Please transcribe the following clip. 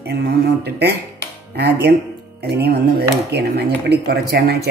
മൂന്നും ഇട്ടിട്ട് ആദ്യം അതിനെ ഒന്ന് വേവിക്കണം. മഞ്ഞപ്പൊടി കുറച്ചാണ്.